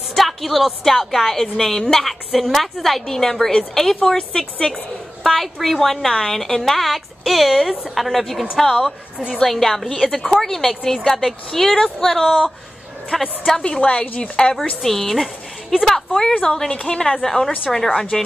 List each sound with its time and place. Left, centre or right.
0.1 s a woman's voice: centre
5.2 s a woman's voice: centre
10.0 s a woman's voice: centre
10.3 s speech: centre
13.7 s a woman's voice: left
14.8 s a woman's voice: centre
16.1 s a woman's voice: centre